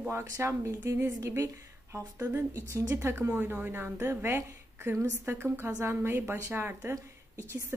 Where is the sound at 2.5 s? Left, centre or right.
Right.